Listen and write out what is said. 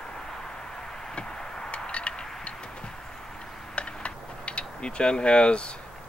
Each end has